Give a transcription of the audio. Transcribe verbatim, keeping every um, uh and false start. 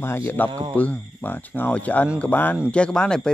ប្រហែលជាដប់កំពឹសបាទឆ្ងោរឆ្អិនក៏បានអញ្ចេះក៏បានដែរពេល។